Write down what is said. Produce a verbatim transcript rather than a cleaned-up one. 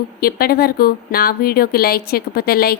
ఇప్పటి వరకు నా వీడియోకి లైక్ చేయకపోతే లైక్.